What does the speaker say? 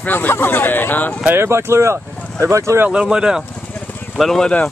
Filming for the day, huh? Hey, everybody clear out. Everybody clear out. Let them lay down. Let them lay down.